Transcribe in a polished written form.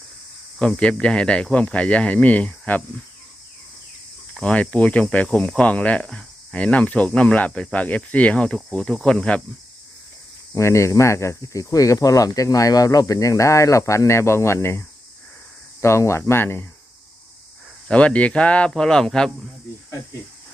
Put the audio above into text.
ความเจ็บอย่าให้ได้ความไข้อย่าให้มีครับ ขอให้ปู่จงไปคุ้มครองและให้นำโชคนำลาภไปฝาก FC เฮาทุกผู้ทุกคนครับ เมื่อนี้มากก็สิคุยกับพ่อหล่อมจักหน่อยว่าเราเป็นยังไงเราฝันแน่บ่งวดนี่ ต่องวดมานี่ สวัสดีครับพ่อหล่อมครับ สวัสดีสวัสดี